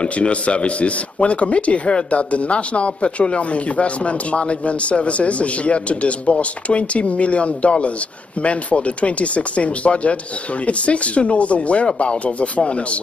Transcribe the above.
Continuous services. When the committee heard that the National Petroleum Investment Management Services is yet to disburse $20 million meant for the 2016 budget, it seeks to know the whereabouts of the funds.